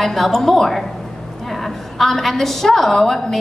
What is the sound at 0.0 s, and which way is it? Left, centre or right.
A woman's voice, centre.